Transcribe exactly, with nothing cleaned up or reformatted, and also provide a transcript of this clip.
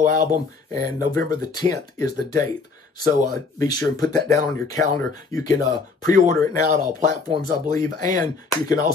Album, and November the tenth is the date. So uh, be sure and put that down on your calendar. You can uh, pre-order it now at all platforms, I believe, and you can also